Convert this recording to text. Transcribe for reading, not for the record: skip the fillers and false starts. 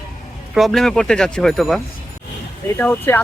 প্রবলেমে পড়তে যাচ্ছি হয়তোবা। এটা হচ্ছে।